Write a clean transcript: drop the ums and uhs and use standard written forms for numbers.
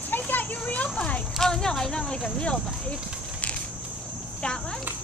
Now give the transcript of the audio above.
Take out your real bike. Oh no, I don't like a real bike. That one?